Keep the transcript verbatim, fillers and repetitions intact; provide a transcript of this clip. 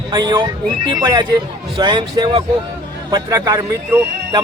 અહીંયા ઉમટી પડ્યા છે. સ્વયંસેવકો, પત્રકાર મિત્રો.